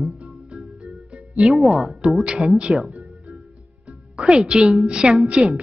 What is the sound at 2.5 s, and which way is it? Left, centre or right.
Speech, centre.